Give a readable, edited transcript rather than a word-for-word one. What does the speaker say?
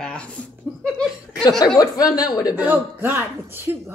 God, what fun that would have been. Oh, God.